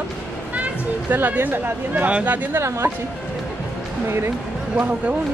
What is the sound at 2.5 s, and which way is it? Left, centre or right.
Speech, right.